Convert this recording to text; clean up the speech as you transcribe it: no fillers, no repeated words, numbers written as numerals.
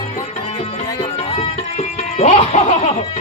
ओहो।